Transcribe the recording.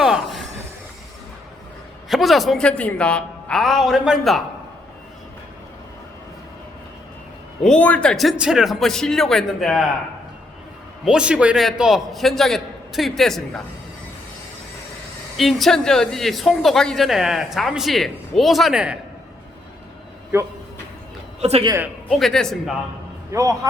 해보자 송캠핑입니다. 아, 오랜만입니다. 5월달 전체를 한번 쉬려고 했는데 못 쉬고 이래 또 현장에 투입됐습니다. 인천 저 어디지 송도 가기 전에 잠시 오산에 어떻게 오게 됐습니다. 요.